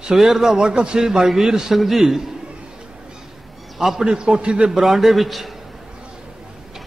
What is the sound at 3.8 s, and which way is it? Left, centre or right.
Speech, centre.